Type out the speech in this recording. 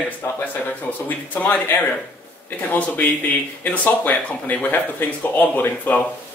Stuff, let's say for example, so we determine the area. It can also be in the software company, we have the things called onboarding flow.